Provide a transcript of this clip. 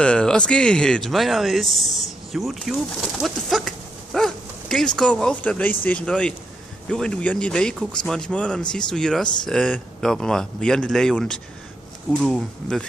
Was geht? Mein Name ist YouTube. What the fuck? Ah, Gamescom auf der PlayStation 3. Jo, wenn du Jan Delay guckst manchmal, dann siehst du hier das. Ja, warte mal, Jan Delay und Udo.